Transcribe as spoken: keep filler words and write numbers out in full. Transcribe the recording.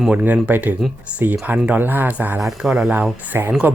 หมดเงินไปถึง สี่พัน ดอลลาร์สหรัฐก็ราวๆแสนกว่า